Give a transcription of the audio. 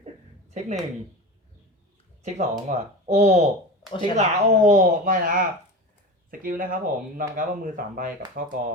เช็คหนึ่งเช็คสองว่ะ โอ้ เช็คสามโอ้ ไม่นะ skill นะครับผมนำการ์ดบนมือสามใบกลับเข้ากอง